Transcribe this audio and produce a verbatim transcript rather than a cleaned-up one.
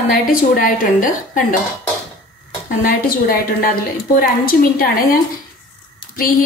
നന്നായിട്ട് ചൂടായിട്ടുണ്ട്, കണ്ടോ, നന്നായിട്ട് ചൂടായിട്ടുണ്ട്. അതിൽ ഇപ്പോൾ ഒരു അഞ്ച് മിനിറ്റാണ് ഞാൻ പ്രീ.